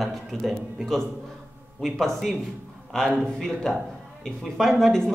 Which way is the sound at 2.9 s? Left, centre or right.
Centre.